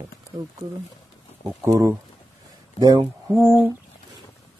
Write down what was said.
Okoro. Okoro. Then who?